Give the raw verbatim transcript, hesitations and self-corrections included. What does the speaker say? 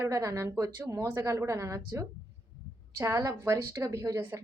కూడా అని అనుకోవచ్చు, మోసగాళ్ళు కూడా అని అనొచ్చు. చాలా వరిష్ట్గా బిహేవ్ చేస్తారు.